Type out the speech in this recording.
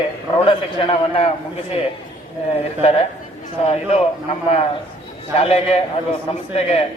ಪ್ರೌಢ ಶಿಕ್ಷಣವನ್ನು ಮುಗಿಸಿ ಇರ್ತಾರೆ. ಸೊ ಇದು ನಮ್ಮ ಶಾಲೆಗೆ ಹಾಗೂ ಸಂಸ್ಥೆಗೆ.